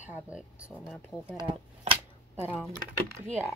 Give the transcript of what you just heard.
Tablet, so I'm gonna pull that out. But yeah.